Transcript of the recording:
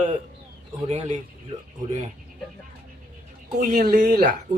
ဟိုတင်လေဟိုတင်ကိုရင်လေးလား။